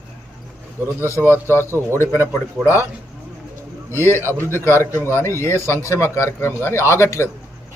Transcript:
దురదృష్టవశాత్తు ఓడిపోయినప్పటికి కూడా ఏ అభివృద్ధి కార్యక్రమం కానీ ఏ సంక్షేమ కార్యక్రమం కానీ ఆగట్లేదు.